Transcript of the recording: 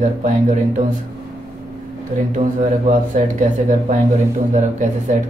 कर पाएंगे रिंगटोन्स। तो रिंगटोन्स वगैरह को आप सेट कैसे कर पाएंगे और रिंगटोन्स वगैरह को कैसे सेट।